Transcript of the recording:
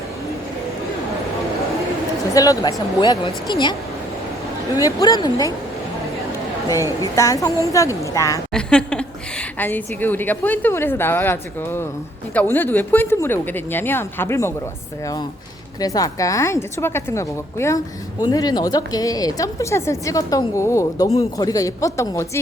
저 샐러드 맛이 뭐야? 그건 치킨이야? 위에 뿌렸는데? 네, 일단 성공적입니다. 아니, 지금 우리가 포인트몰에서 나와가지고, 그러니까 오늘도 왜 포인트몰에 오게 됐냐면 밥을 먹으러 왔어요. 그래서 아까 이제 초밥 같은 걸 먹었고요. 오늘은 어저께 점프샷을 찍었던 곳 너무 거리가 예뻤던 거지.